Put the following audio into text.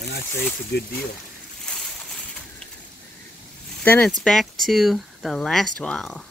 Then I say it's a good deal. Then it's back to the last wall.